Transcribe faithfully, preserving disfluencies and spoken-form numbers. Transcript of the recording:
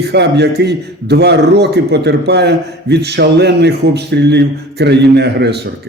Хаб, який два роки потерпає від шалених обстрілів країни-агресорки.